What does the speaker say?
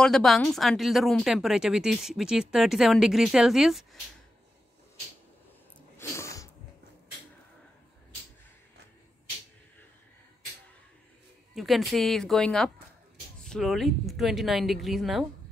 All the bungs until the room temperature, which is 37 degrees Celsius. You can see it's going up slowly, 29 degrees now.